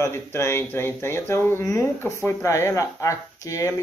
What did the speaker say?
De trem, trem, trem. Então nunca foi para ela aquele.